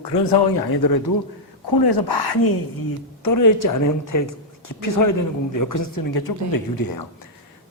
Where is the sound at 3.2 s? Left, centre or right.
Left.